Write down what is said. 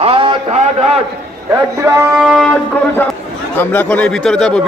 8 8 8 এক বিরাট গরু। আমরা এখন এই ভিতরে যাব।